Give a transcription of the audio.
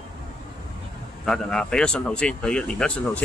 等一陣啊，俾咗信號先，俾連咗信號先。